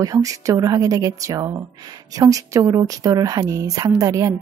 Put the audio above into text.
형식적으로 하게 되겠죠. 형식적으로 기도를 하니 상달이 안